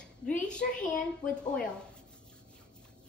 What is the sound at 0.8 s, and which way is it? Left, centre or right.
Speech, left.